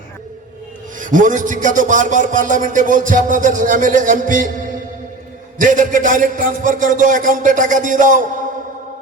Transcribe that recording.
মনোজ টিগ্গা তো বারবার পার্লামেন্টে বলছে আপনাদের এমএলএ এমপি যে এদেরকে ডাইরেক্ট ট্রান্সফার করে দাও, অ্যাকাউন্টে টাকা দিয়ে দাও।